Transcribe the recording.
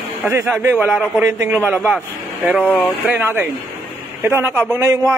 Kasi sabi, wala raw kuryenteng lumalabas. Pero try natin. Ito, nakabang na yung wire.